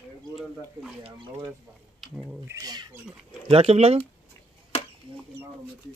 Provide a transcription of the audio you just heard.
याके लगा?